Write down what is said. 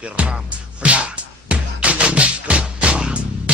Ram, Fra, Kilalas ka.